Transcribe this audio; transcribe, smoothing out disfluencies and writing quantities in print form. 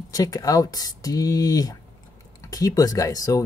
Check out the keepers, guys. So